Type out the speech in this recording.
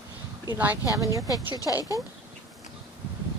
You like having your picture taken?